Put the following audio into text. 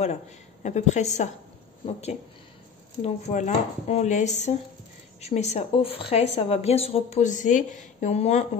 Voilà, à peu près ça. Ok. Donc voilà, on laisse. Je mets ça au frais, ça va bien se reposer et au moins.